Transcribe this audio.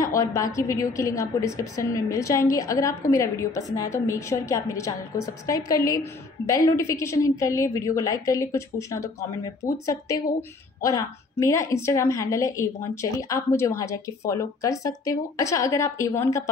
और बाकी वीडियो की लिंक आपको डिस्क्रिप्शन में मिल जाएंगे। अगर आपको मेरा वीडियो पसंद आया तो मेक श्योर कि आप मेरे चैनल को सब्सक्राइब कर ले, bell notification hit कर ले, वीडियो को लाइक कर ले। कुछ पूछना हो तो कमेंट में पूछ सकते हो। और हाँ, मेरा इंस्टाग्राम हैंडल है एवॉन चेरी, आप मुझे वहाँ जाके फॉलो कर सकते हो। अच्छा, अगर आप एवॉन का